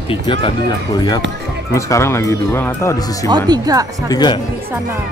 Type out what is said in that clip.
Tiga tadi aku lihat, cuma sekarang lagi dua, nggak tahu di sisi mana. Tiga, satu Tiga? Di sana.